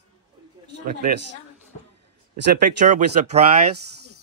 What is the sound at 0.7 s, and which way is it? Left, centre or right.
Speech, right.